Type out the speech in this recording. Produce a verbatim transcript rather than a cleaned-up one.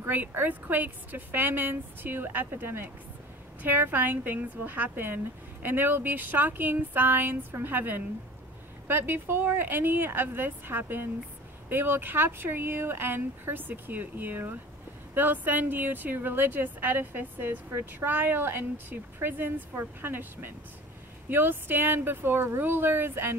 Great earthquakes to famines to epidemics. Terrifying things will happen, and there will be shocking signs from heaven. But before any of this happens, they will capture you and persecute you. They'll send you to religious edifices for trial and to prisons for punishment. You'll stand before rulers and